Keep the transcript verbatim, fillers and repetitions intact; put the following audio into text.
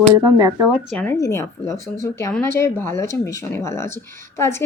Welcome back to our channel Jinia full option. সব কেমন আছে? আমি ভালো আছি, ভীষণই ভালো আছি। তো আজকে।